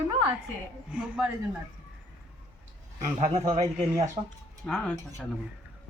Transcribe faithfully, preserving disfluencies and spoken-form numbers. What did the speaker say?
আছে, রোববারের জন্য আছে। ভাগ্নে থালাটা এদিকে নিয়ে আসো। না না, নেবো।